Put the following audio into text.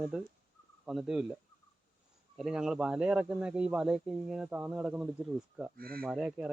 വന്നിട്ടേ ഇല്ല. കാര്യം ഞങ്ങൾ വല ഇറക്കുന്നതൊക്കെ ഈ വലയൊക്കെ ഇങ്ങനെ താന്ന് കിടക്കുന്നത് ഇച്ചിരി റിസ്ക്കാണ്. അന്നേരം വലയൊക്കെ.